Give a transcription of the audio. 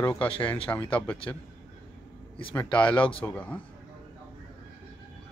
का शहंशाह अमिताभ बच्चन, इसमें डायलॉग्स होगा। हाँ।